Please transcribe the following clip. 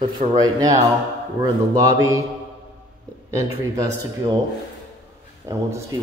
But for right now, we're in the lobby entry vestibule, and we'll just be